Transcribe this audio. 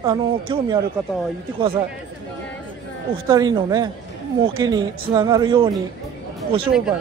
興味ある方は言ってください。お二人のね、儲けにつながるようにご商売。